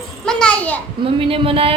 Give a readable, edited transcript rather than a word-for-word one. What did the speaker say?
मनाया। मम्मी ने मनाया।